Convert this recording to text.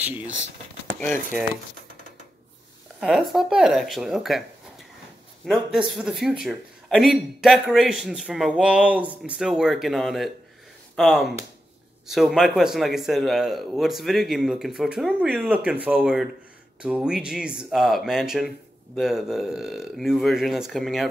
Jeez. Okay. Oh, that's not bad, actually. Okay. Note this for the future. I need decorations for my walls. I'm still working on it. So my question, like I said, what's the video game you're looking forward to? I'm really looking forward to Luigi's Mansion, the new version that's coming out.